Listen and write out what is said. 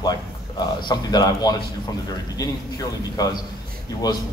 Like something that I wanted to do from the very beginning, purely because it was